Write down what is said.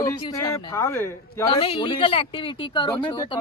પોલીસને ફાવે ત્યારે તમે ઇલીગલ એક્ટિવિટી કરો છો. ગમે તે. તમે.